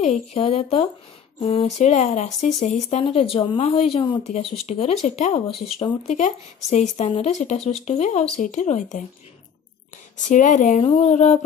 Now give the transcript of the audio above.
ଏହି କ୍ଷୟଜାତ ଶିଳା ରାଶି ସେହି ସ୍ଥାନରେ ଜମା ହୋଇ ଯେଉଁ ମୃତ୍ତିକା ସୃଷ୍ଟି କରେ, ସେଇଟା ଅବଶିଷ୍ଟ ମୃତ୍ତିକା। ସେହି ସ୍ଥାନରେ ସେଇଟା ସୃଷ୍ଟି ହୁଏ ଆଉ ସେଇଠି ରହିଥାଏ। ଶିଳା ରେଣୁର।